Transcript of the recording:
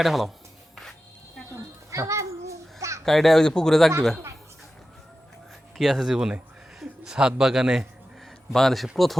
এটা হলো কাইডা ওই যে পুকুরে জাগ দিবা। কি আছে জীবনে? ছাদ বাগানে বাংলাদেশে প্রথম।